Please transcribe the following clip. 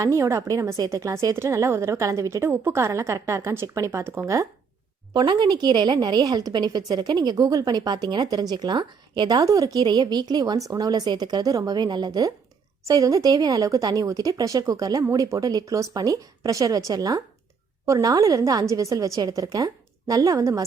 தண்ணியோட அப்படியே நம்ம சேர்த்துக்கலாம். சேர்த்துட்டு நல்லா ஒரு தடவை கலந்து விட்டுட்டு உப்பு காரம்லாம் கரெக்டாக இருக்கான்னு செக் பண்ணி பார்த்துக்கோங்க. பொன்னாங்கண்ணி கீரையில் நிறைய ஹெல்த் பெனிஃபிட்ஸ் இருக்குது. நீங்கள் கூகுள் பண்ணி பார்த்தீங்கன்னா தெரிஞ்சுக்கலாம். ஏதாவது ஒரு கீரையை வீக்லி ஒன்ஸ் உணவில் சேர்த்துக்கிறது ரொம்பவே நல்லது. ஸோ இது வந்து தேவையான அளவுக்கு தண்ணி ஊற்றிட்டு ப்ரெஷர் குக்கரில் மூடி போட்டு லிட் க்ளோஸ் பண்ணி ப்ரெஷர் வச்சிடலாம். ஒரு 4லேருந்து 5 விசில் வச்சு எடுத்திருக்கேன். நல்லா வந்து.